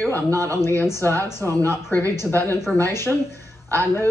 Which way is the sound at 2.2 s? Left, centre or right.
Left.